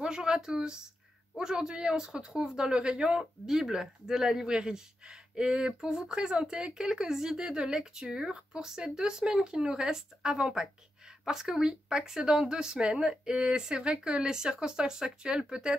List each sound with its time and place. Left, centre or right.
0.0 s speech: centre